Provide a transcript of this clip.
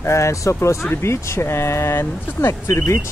And so close to the beach and just next to the beach.